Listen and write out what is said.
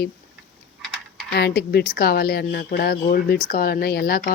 Antique bits కావాలి అన్నా కూడా, గోల్డ్ బిట్స్ కావాలన్నా ఎలా.